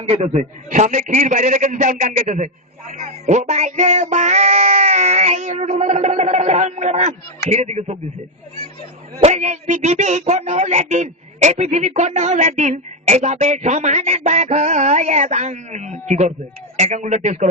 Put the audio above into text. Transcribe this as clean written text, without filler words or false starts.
গাইতেছে, সামনে ক্ষীর বাইরে রেখে দিচ্ছে, এখন গান গাইতেছে। ও ভাই রে ভাই, ক্ষীরের দিকে চোখ দিছে। ওই এই পৃথিবী কোন একদিন, এই পৃথিবী কোন একদিন এইভাবে সমান একবার হয়ে যান। কি করছে? এক আঙ্গুলটা টেস্ট করো।